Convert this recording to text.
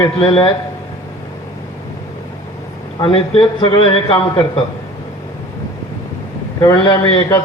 घेतलेले आहेत आणि तेच सगळं हे काम करतात. ते म्हणले, आम्ही एकाच.